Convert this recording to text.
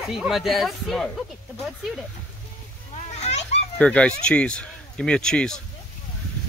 See, my dad's smart. Look at the blood suited. Here, guys, cheese. Give me a cheese.